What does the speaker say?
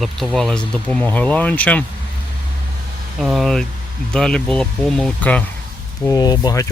Адаптували за допомогою лаунча. Далі була помилка по багатьох.